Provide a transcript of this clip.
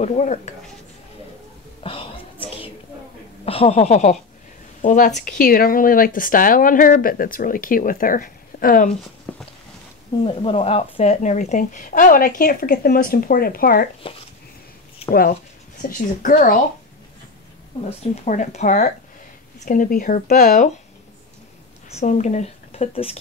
Would work. Oh, that's cute. Oh, well, that's cute. I don't really like the style on her, but that's really cute with her. Little outfit and everything. Oh, and I can't forget the most important part. Well, since she's a girl, the most important part is going to be her bow. So I'm going to put this